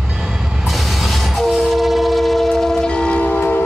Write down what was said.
(no speech)